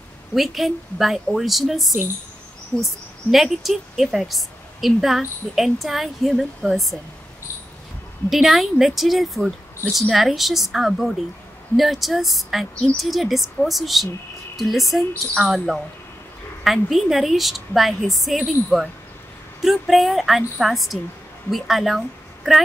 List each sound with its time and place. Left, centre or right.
0.3 s a woman's voice: centre
8.3 s a woman's voice: centre